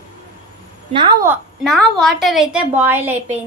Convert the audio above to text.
నా వాటర్ అయితే బాయిల్ అయిపోయింది.